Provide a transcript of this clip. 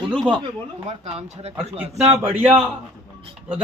अनुभव और इतना बढ़िया।